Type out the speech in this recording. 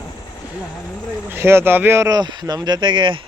ಇವತ್ತು ಅಭಿಯವರು ನಮ್ಮ ಜೊತೆಗೆ.